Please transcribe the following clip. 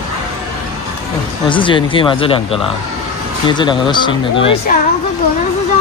我是觉得你可以买这两个啦，因为这两个都新的，对不对？我想要这个，但是。